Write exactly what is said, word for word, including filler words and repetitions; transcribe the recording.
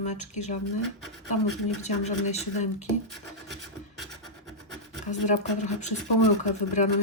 Siódemeczki żadnej. Tam już nie widziałam żadnej siódemki. Taka zdrapka trochę przez pomyłkę wybrana.